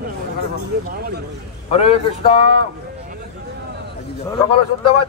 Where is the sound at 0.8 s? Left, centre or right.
Right.